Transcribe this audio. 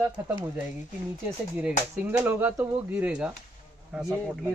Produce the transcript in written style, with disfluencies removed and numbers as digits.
खत्म हो जाएगी कि नीचे से गिरेगा. सिंगल होगा तो वो गिरेगा. ये.